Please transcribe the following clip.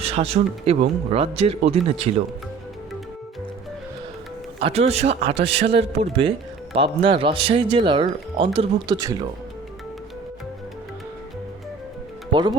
শাসন এবং রাজ্যের অধীনে ছিল। 1828 সালের পূর্বে পাবনা রাজশাহী জেলার অন্তর্ভুক্ত ছিল। পরবর্তী।